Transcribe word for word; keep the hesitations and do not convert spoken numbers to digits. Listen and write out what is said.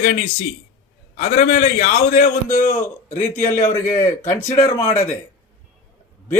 ಗಣಿಸಿ ಅದರ ಮೇಲೆ ಯಾವುದೇ ಒಂದು ರೀತಿಯಲ್ಲಿ ಅವರಿಗೆ ಕನ್ಸಿಡರ್ ಮಾಡದೆ.